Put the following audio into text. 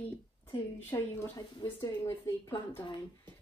To show you what I was doing with the plant dyeing.